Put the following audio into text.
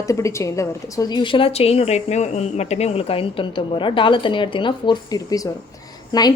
10 படி செயினில் வருது. ஸோ யூஸ்வலாக செயினோட ரேட்டுமே மட்டுமே உங்களுக்கு 599 ரூபா. டாலர் தனியாக எடுத்திங்கன்னா 450 ருபீஸ் வரும். 9.